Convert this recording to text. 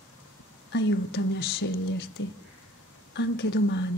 Aiutami a sceglierti anche domani.